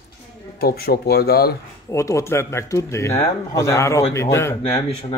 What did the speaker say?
Topshop oldal. Ott lehet megtudni? Nem, hanem az árat, hogy nem is, hanem.